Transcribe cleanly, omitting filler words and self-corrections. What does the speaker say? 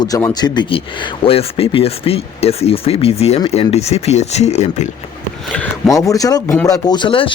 Uzzaman Siddiqui, OSP, PSP, SUP, BGM, NDC, PSC, MPhil. মহাপরিচালক ভোমরায় পৌঁছালে।